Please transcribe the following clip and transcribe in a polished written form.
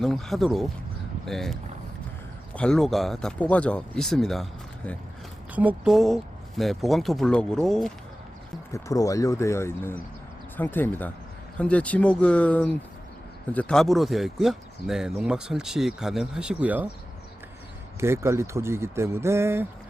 가능하도록 관로가 다 뽑아져 있습니다. 네, 토목도 보강토 블럭으로 100% 완료되어 있는 상태입니다. 현재 지목은 현재 답으로 되어 있고요. 네, 농막 설치 가능하시고요. 계획관리 토지이기 때문에.